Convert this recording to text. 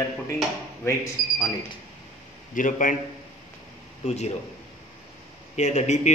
Are putting weight on it, 0.20. Here the DP.